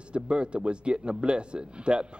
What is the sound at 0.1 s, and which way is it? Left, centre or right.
A man's voice, right.